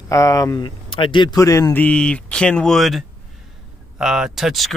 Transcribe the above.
I did put in the Kenwood touchscreen.